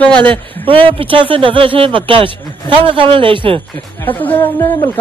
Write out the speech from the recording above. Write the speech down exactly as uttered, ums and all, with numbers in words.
वाले वो पीछे से नजर से मक्का सामने सामने ले इसने। तो जरा उन्होंने।